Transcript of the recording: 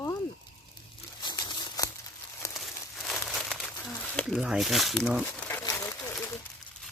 หลายครับพี่น้อง หลายโพดอีหลี